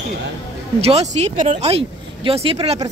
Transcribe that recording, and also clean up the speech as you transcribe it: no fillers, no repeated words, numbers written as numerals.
Yo sí, pero, ay, yo sí, pero la persona.